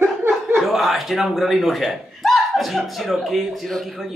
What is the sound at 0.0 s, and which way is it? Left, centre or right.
Chuckle, right.